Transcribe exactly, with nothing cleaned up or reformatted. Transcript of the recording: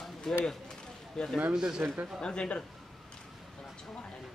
Ma'am इधर centre. Ma'am centre.